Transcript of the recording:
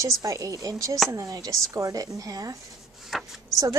By 8 inches, and then I just scored it in half. So